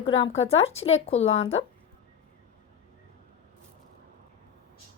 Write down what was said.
Gram kadar çilek kullandım.